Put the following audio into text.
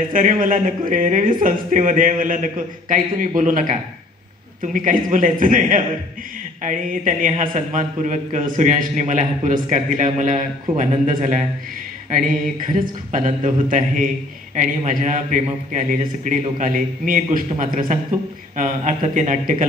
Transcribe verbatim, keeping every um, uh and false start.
अरे मला नको रे, अरे मी संस्थेमध्ये आहे, मला नको, काही तुम्ही बोलू नका, तुम्ही काहीच बोलायचं नाही यावर. आणि त्यांनी हा सन्मानपूर्वक सूर्यांशने मला हा पुरस्कार दिला, मला खूप आनंद झाला आणि खरंच खूप आनंद होत आहे. आणि माझ्या प्रेमापोटी आलेले सगळे लोक आले. मी एक गोष्ट मात्र सांगतो, अर्थात ते नाट्यकला.